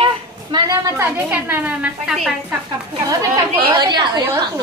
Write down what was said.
มาเร็วมาจับด้วยกันมามามาไปกับครูเอิร์ธไปกับครูเอิร์ธไปกับครูเอิร์ธ